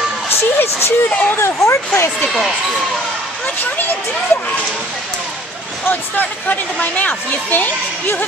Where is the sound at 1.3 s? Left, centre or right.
Left.